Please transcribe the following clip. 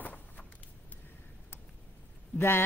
Then